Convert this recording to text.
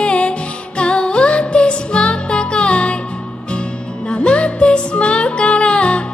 変わってしまったかい。黙ってしまうから。